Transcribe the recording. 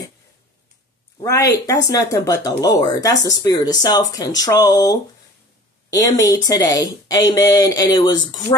Right? That's nothing but the Lord. That's the spirit of self-control in me today. Amen. And it was great.